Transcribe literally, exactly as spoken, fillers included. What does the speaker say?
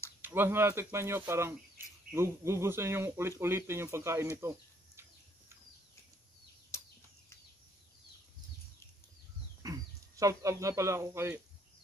Once na natikman nyo, parang gugustuhin nyo ulit-ulitin yung pagkain nito. Shout out nga pala ako kay